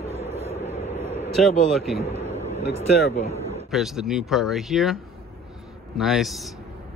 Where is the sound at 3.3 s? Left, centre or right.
Right.